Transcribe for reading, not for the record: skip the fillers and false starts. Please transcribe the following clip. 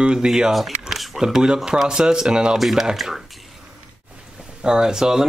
The boot up process, and then I'll be back. Alright, so let